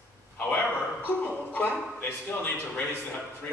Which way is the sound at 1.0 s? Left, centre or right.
Left.